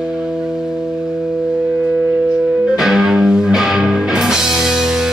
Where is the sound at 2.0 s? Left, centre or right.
Centre.